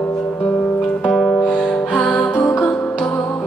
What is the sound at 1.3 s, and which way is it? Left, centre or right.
Music, left.